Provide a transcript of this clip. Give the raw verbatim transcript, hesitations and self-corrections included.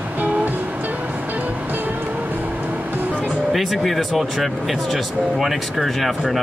Basically, this whole trip, it's just one excursion after another.